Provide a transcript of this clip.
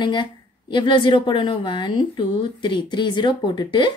எவ்வளோ ஜீரோ போடணும்? 1 2 3 3 0 போட்டுட்டு.